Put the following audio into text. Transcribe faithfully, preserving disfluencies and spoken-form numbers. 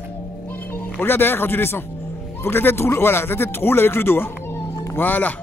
Regarde derrière quand tu descends. Faut que la tête roule, voilà, la tête roule avec le dos. Hein. Voilà.